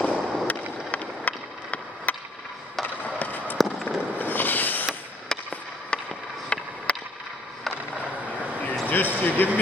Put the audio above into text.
You're giving me.